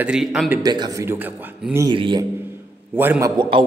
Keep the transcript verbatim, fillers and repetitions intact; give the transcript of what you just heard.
À dire an bɛ bɛɛ ka vidéo kɛ quoi, ni rien, wari ma bɔ aw.